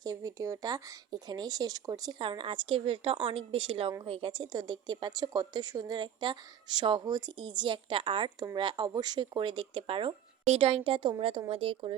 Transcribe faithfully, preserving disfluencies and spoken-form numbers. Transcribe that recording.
ভিডিওটা এখানেই শেষ করছি, কারণ আজকের ভিডিওটা অনেক বেশি লং হয়ে গেছে। তো দেখতে পাচ্ছ কত সুন্দর একটা সহজ ইজি একটা আর্ট, তোমরা অবশ্যই করে দেখতে পারো। এই ড্রয়িংটা তোমরা তোমাদের কোনো।